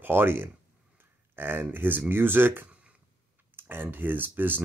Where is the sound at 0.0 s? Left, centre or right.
Right.